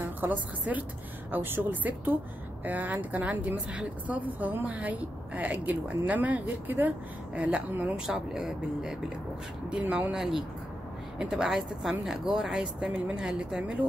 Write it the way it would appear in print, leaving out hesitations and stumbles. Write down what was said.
خلاص خسرت أو الشغل سبته، كان عندي مثلا حاله اصابه، فهم هيأجلوا. إنما غير كده لا، هم لهمش دعوه بالايجار. دي المعونة ليك انت بقى، عايز تدفع منها إيجار، عايز تعمل منها اللي تعمله.